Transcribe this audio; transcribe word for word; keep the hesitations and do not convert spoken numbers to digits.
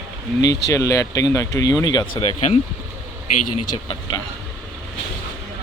নিচের লেয়ারটা কিন্তু একটু ইউনিক আছে, দেখেন এই যে নিচের পাটটা।